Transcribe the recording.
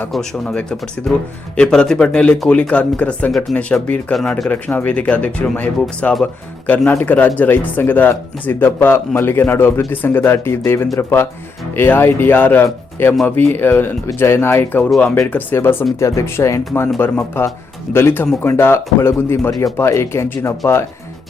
ಆಕ್ರೋಶವನ್ನು ವ್ಯಕ್ತಪಡಿಸಿದರು. ಈ ಪ್ರತಿಭಟನೆಯಲ್ಲಿ ಕೂಲಿ ಕಾರ್ಮಿಕರ ಸಂಘಟನೆ ಶಬ್ಬೀರ್, ಕರ್ನಾಟಕ ರಕ್ಷಣಾ ವೇದಿಕೆ ಅಧ್ಯಕ್ಷರು ಮೆಹಬೂಬ್ ಸಾಬ್, ಕರ್ನಾಟಕ ರಾಜ್ಯ ರೈತ ಸಂಘದ ಸಿದ್ದಪ್ಪ, ಮಲ್ಲಿಗೆನಾಡು ಅಭಿವೃದ್ಧಿ ಸಂಘದ ಟಿ ದೇವೇಂದ್ರಪ್ಪ, ಎಐಡಿಆರ್ MV Jayanayak ಅವರು, ಅಂಬೇಡ್ಕರ್ ಸೇವಾ ಸಮಿತಿ ಅಧ್ಯಕ್ಷ ಎಂಟ್ಮಾನ್ ಬರ್ಮಪ್ಪ, ದಲಿತ ಮುಖಂಡ ಹೊಳಗುಂದಿ ಮರಿಯಪ್ಪ, ಎಕೆ ಅಂಜಿನಪ್ಪ.